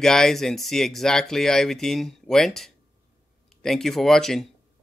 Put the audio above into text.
Guys and see exactly how everything went. Thank you for watching.